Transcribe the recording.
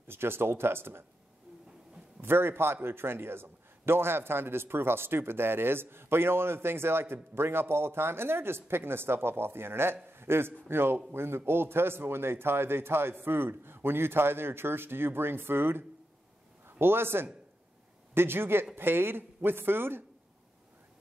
is just Old Testament. Very popular trendyism. Don't have time to disprove how stupid that is. But you know, one of the things they like to bring up all the time, and they're just picking this stuff up off the internet, is, you know, in the Old Testament, when they tithe, they tithe food. When you tithe in your church, do you bring food? Well, listen, did you get paid with food?